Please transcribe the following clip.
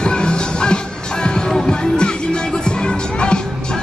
만지지 말고.